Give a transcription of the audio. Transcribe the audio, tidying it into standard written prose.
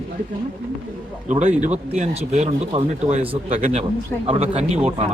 ഇവിടെ 25 പേരുണ്ട്, 18 വയസ്സ് തികഞ്ഞവർ. അവരുടെ കന്നി വോട്ടാണ്.